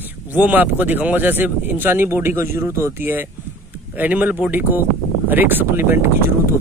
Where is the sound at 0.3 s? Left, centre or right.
Centre.